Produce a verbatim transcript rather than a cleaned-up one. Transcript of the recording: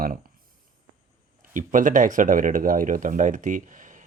ഇപ്പോഴത്തെ ടാക്സ് ആയിട്ട് അവരെടുക്കുക ഇരുപത്തിരണ്ടായിരത്തി.